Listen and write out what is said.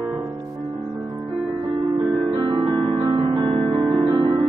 (no speech)